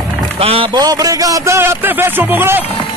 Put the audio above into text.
Tá bom, brigadão, é a TV Chumbo Grosso.